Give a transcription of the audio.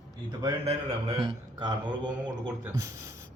ഈത്തപ്പഴം ഉണ്ടായിരുന്നല്ലോ, നമ്മള് കാർന്നൂർ പോകുമ്പോ കൊണ്ട് കൊടുത്ത.